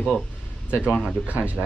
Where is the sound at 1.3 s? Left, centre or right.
Right.